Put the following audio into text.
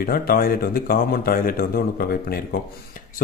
Toilet வந்து common toilet வந்து ஒன்று ப்ரொவைட் பண்ணியிருக்கோம். ஸோ.